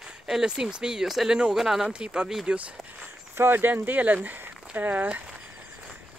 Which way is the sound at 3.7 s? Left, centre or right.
Right.